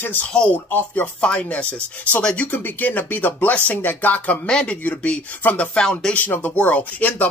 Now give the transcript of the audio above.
Hold off your finances so that you can begin to be the blessing that God commanded you to be from the foundation of the world. In the